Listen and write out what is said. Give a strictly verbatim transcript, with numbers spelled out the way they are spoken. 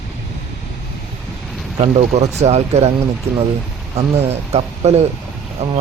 കണ്ടോ കുറച്ച് ആൾക്കാർ അങ്ങ് നിൽക്കുന്നത്. അന്ന് കപ്പൽ.